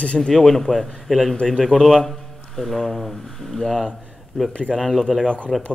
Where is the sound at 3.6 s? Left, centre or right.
Centre.